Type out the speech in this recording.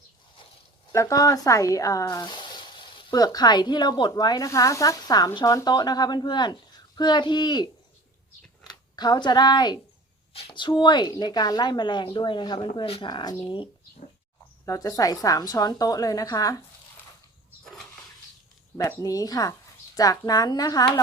แล้วก็ใส่ เปลือกไข่ที่เราบดไว้นะคะ สัก 3 ช้อนโต๊ะนะคะเพื่อนๆ เพื่อที่ เขาจะได้ ช่วยในการไล่แมลงด้วยนะคะเพื่อนๆค่ะ อันนี้ เราจะใส่ 3 ช้อนโต๊ะเลยนะคะ แบบนี้ค่ะ จากนั้นนะคะ